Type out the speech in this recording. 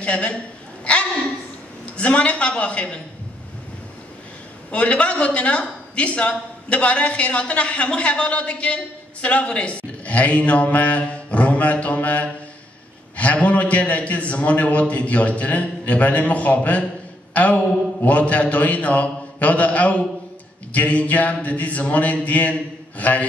Kevin em zimanê xwe biaxêvin. Û li va gotina dîsa dubare xêrhatina hemû hevala dikin, silav û rêz. Heyîna me, rûmeta me, hebûna gelekî zimanê wa tê diyarkirin, lê belê mixabin ew watedayîna ya da ew girîngiya em didî zimanên diyên xerîb.